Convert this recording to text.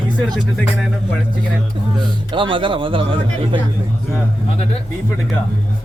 Piece എടുത്തിട്ട് ഇങ്ങനെ കുഴച്ചിങ്ങനെ. എടാ മതറ മതറ മതറ. എന്നിട്ട് ബീഫ് എടുക്കുക.